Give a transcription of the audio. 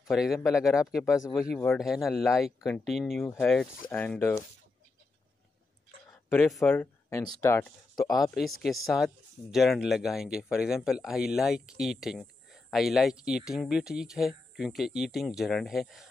For example अगर आपके पास वही वर्ड है ना, like, continue, hates and prefer and start, तो आप इसके साथ जरंड लगाएंगे। For example I like eating, I like eating भी ठीक है क्योंकि ईटिंग जरंड है।